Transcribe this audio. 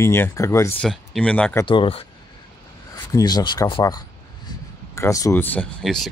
Как говорится, имена которых в книжных шкафах красуются, если